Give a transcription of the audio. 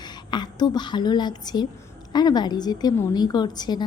এত ভালো লাগছে, আর বাড়ি যেতে মনই করছে না।